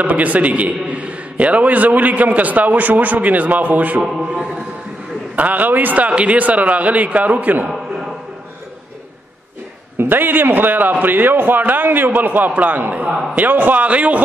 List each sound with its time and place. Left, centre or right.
0.0 s a man's voice: right
4.0 s a man's voice: centre
5.3 s a man's voice: right
9.9 s a man's voice: right
13.8 s a man's voice: right